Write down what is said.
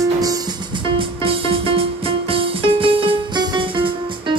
(no speech)